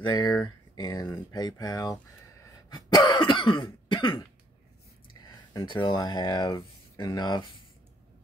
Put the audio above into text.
There in PayPal until I have enough.